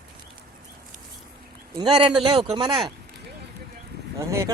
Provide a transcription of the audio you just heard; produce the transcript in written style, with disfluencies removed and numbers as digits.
ఇంకా రెండు లేవు కుర్మానా. ఎక్కడ?